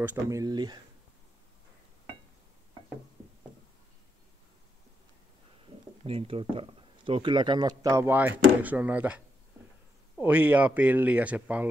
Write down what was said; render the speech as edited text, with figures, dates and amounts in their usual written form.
Milliä. Niin tuo kyllä kannattaa vaihtaa, jos on näitä ohjaa pilliä se pallo.